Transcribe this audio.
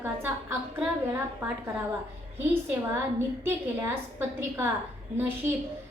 11 वेळा पाठ करावा. ही सेवा नित्य केल्यास पत्रिका, नशीब.